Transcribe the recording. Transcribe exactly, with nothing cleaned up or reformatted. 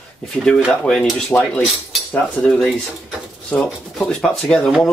If you do it that way and you just lightly start to do these. So put this back together. And one